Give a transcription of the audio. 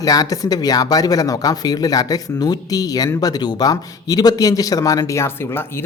ലാറ്റക്സിൻ്റെ വ്യാപാരി വില നോക്കാം. ഫീൽഡ് ലാറ്റക്സ് 180 രൂപ. 25% DRC ഉള്ള